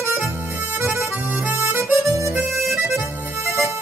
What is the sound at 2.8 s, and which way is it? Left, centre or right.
Accordion, right.